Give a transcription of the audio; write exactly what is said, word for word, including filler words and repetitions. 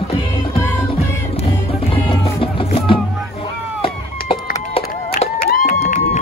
We will win this game.